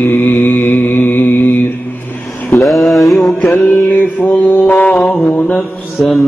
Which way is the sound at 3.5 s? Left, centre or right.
Left.